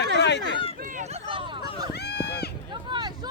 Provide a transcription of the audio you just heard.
Край йди.